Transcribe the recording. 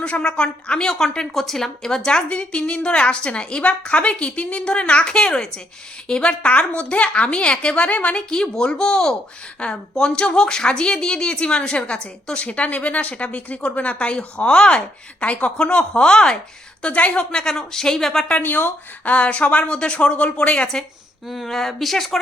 আমিও কন্টেন্ট করছিলাম। এবার জাস্ট দিদি 3 দিন ধরে আসছে না, এবার খাবে কি? 3 দিন ধরে না খেয়ে রয়েছে। এবার তার মধ্যে আমি একেবারে মানে কি বলবো, পঞ্চভোগ সাজিয়ে দিয়ে দিয়েছি মানুষের কাছে। তো সেটা নেবে না, সেটা বিক্রি করবে না, তাই হয়? তাই কখনো হয়? তো যাই হোক না কেন, সেই ব্যাপারটা নিয়েও সবার মধ্যে শোরগোল পড়ে গেছে। বিশেষ করে।